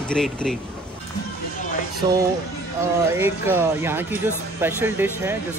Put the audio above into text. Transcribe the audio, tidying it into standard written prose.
Great great. सो एक यहाँ की जो स्पेशल डिश है।